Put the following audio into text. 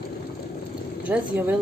Вже з'явилася.